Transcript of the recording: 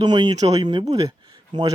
Думаю, нічого їм не буде. Може.